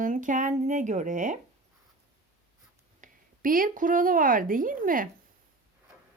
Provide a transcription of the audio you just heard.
Kendine göre bir kuralı var, değil mi?